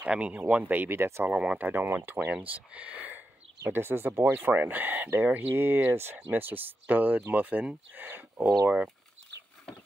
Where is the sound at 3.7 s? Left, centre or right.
Right.